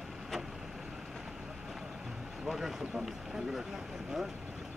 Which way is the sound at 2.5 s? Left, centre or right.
Centre.